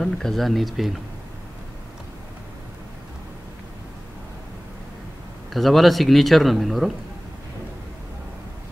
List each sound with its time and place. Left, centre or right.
0.0 s speech: centre
5.5 s speech: centre